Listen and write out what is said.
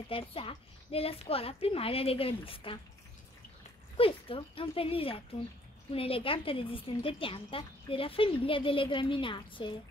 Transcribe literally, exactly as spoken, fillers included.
Terza A della scuola primaria di Gradisca. Questo è un Pennisetum, un'elegante e resistente pianta della famiglia delle Graminacee.